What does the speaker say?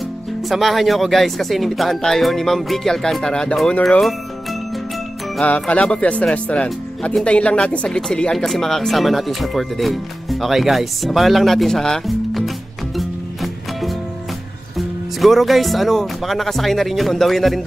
Samahan niyo ako guys kasi inimbitahan tayo ni Ma'am Vicky Alcantara, the owner of Calaba Fiesta Restaurant. At hintayin lang natin saglit si Lian kasi makakasama natin siya for today. Okay guys, abangan lang natin siya ha. Siguro guys, ano, baka nakasakay na rin yun, on the way na rin.